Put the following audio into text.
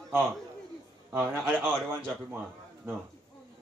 Oh. Oh, no, oh, the one drop him one. No.